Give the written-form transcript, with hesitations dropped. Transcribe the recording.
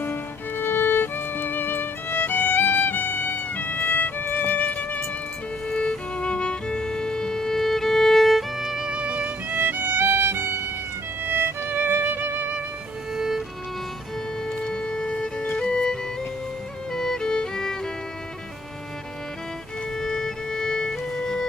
(no speech)